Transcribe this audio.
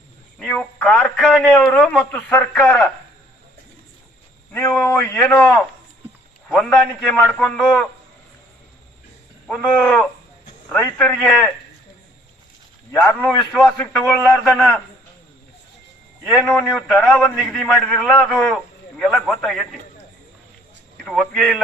ನೀವು ಕಾರ್ಖಾನೆಯವರು ಮತ್ತು ಸರ್ಕಾರ ನೀವು ಏನೋ ಹೊಂದಾಣಿಕೆ ಮಾಡಿಕೊಂಡು ಒಂದು ರೈತರಿಗೆ ಯಾರನ್ನೂ ವಿಶ್ವಾಸಕ್ಕೆ ತಗೊಳ್ಳಾರ್ದನ ಏನು ನೀವು ದರ ಒಂದು ನಿಗದಿ ಮಾಡಿದಿರಲ್ಲ, ಅದು ನಿಮಗೆಲ್ಲ ಗೊತ್ತಾಗೈತಿ. ಇದು ಒಪ್ಪಿಗೆ ಇಲ್ಲ.